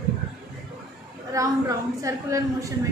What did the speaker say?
Round round circular motion में।